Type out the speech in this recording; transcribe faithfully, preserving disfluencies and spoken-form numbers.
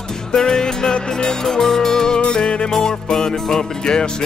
There ain't nothing in the world any more fun than pumping gas.